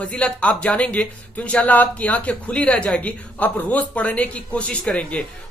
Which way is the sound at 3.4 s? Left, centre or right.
Left.